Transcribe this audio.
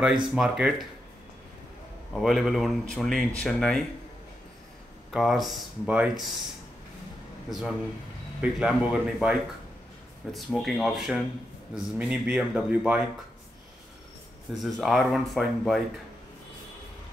Price market available only in Chennai. Cars, bikes. This one big Lamborghini bike with smoking option. This is mini BMW bike. This is R15 bike.